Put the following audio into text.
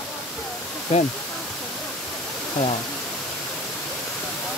Kan? Ya.